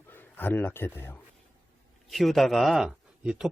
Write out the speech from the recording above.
알을 낳게 돼요. 키우다가 이